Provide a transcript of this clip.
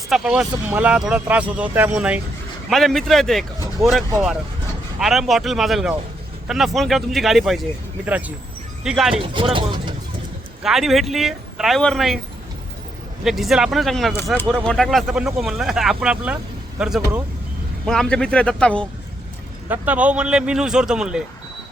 रस्ता प्रवास मला थोडा त्रास होतो, त्यामुळे नाही. माझे मित्र आहेत एक गोरख पवार, आरंभ हॉटेल माजलगाव, त्यांना फोन केला, तुमची गाडी पाहिजे मित्राची. ती गाडी गोरख भाऊची गाडी भेटली, ड्रायव्हर नाही. म्हणजे डिझेल आपणच टाकणार तसं गोरख भाऊ टाकला असतं, पण नको म्हणलं, आपण आपलं खर्च करू. मग आमचे मित्र आहे दत्ता भाऊ, दत्ता भाऊ म्हणले मी नेऊन सोडतो म्हणले.